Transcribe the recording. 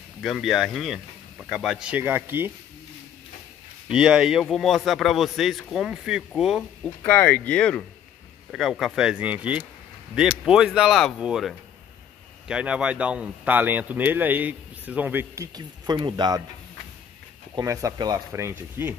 Gambiarrinha, pra acabar de chegar aqui. E aí eu vou mostrar pra vocês como ficou o cargueiro. Vou pegar o cafezinho aqui. Depois da lavoura. Que aí nós vai dar um talento nele, aí vocês vão ver o que que foi mudado. Vou começar pela frente aqui.